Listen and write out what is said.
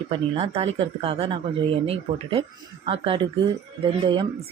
பண்ணிடலாம். தாளிக்கிறதுக்காக நான் கொஞ்சம் எண்ணெய் போட்டுட்டு கடுகு, வெந்தயம்,